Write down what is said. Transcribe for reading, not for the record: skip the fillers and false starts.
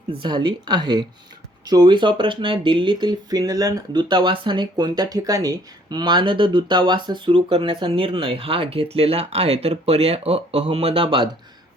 झाली आहे. 24वा प्रश्न आहे, दिल्लीतील फिनलंड दूतावासाने कोणत्या ठिकाणी मानद दूतावास सुरू करण्याचा निर्णय हा घेतलेला आहे? तर पर्याय अ, अहमदाबाद.